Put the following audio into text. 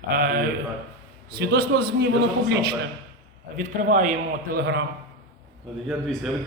Так. Свідоцтво ЗМІ, воно Я записав, публічне. Відкриваємо Телеграм. Я дивіться, я